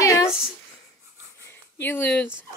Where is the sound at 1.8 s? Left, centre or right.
Left.